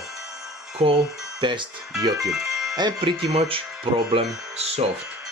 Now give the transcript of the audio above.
Call test YouTube, and pretty much problem solved.